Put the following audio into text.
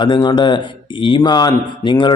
അത് നിങ്ങളുടെ ഈമാൻ, നിങ്ങളുടെ.